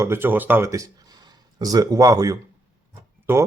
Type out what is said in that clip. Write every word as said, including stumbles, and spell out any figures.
До цього ставитись з увагою, то